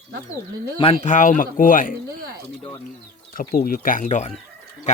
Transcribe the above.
แล้วปลูกเรื่อยๆ มันเผา หมากกล้วย เรื่อยๆ เขามีดอน เขาปลูกอยู่กลางดอน